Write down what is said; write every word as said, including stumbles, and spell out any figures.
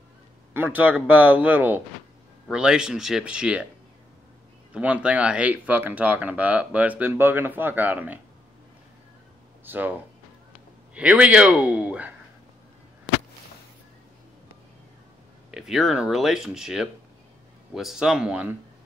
I'm gonna talk about a little relationship shit. The one thing I hate fucking talking about, but it's been bugging the fuck out of me. So, here we go! If you're in a relationship with someone